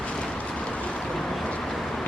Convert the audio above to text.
(no speech)